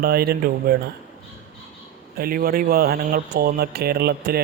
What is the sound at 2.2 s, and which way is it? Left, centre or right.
Speech, right.